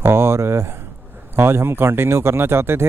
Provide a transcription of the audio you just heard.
और आज हम कंटिन्यू करना चाहते थे।